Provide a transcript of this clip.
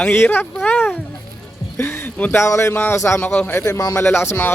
Ang hirap ah. Punta ko lang yung mga kasama ko. Ito yung mga malalakas mga.